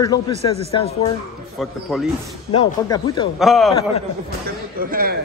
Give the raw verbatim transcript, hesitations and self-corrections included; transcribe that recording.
Lopez says it stands for? Fuck the police. No, fuck that puto. Oh, fuck the, fuck the puto.